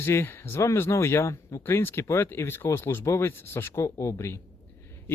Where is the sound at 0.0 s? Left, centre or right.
Left.